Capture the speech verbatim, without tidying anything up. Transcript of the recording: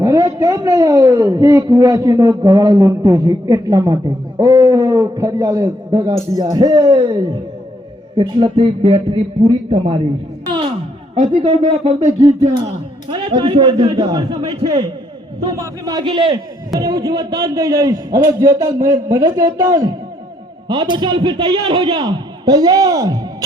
અરે કેમ નહીં આવે? એ કુવાસીનો ગવાળો લૂંટો છે એટલા માટે. ઓ ખડિયાલે દગા દિયા હે. એટલાથી બેટરી પૂરી તમારી. હજી કહું, મેરા પગ में ઘી ત્યાં. અરે, તારી પાસે હજુ પણ સમય છે, તું માફી માંગી લે, તને હું જીવતદાન દઈ દઈશ. અરે જીવદાન, મને મને જીવદાન? હા, તો ચાલ, ફિર તૈયાર હો જા. તૈયાર.